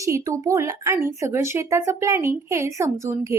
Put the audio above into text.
तू बोल आणि सगळं शेताचं प्लॅनिंग हे समजून घे.